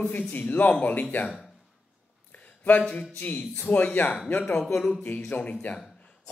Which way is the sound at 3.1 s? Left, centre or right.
Left.